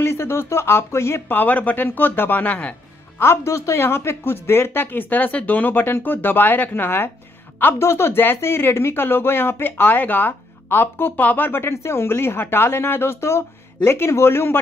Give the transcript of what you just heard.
से दोस्तों आपको ये पावर बटन को दबाना है। अब दोस्तों यहाँ पे कुछ देर तक इस तरह से दोनों बटन को दबाए रखना है। अब दोस्तों जैसे ही Redmi का लोगो यहाँ पे आएगा आपको पावर बटन से उंगली हटा लेना है दोस्तों, लेकिन वॉल्यूम।